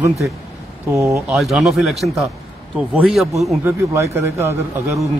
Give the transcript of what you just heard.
थे, तो आज run of election था, तो वही अब उन पर भी अप्लाई करेगा। अगर उन।